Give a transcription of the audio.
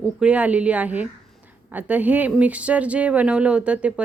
उकळी आलेली आहे. आता हे मिक्सचर जे बनवलं होतं ते.